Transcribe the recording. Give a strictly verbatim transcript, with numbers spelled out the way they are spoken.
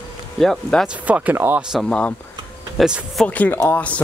Yep, that's fucking awesome, Mom. That's fucking awesome.